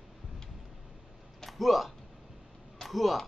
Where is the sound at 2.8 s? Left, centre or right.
Centre.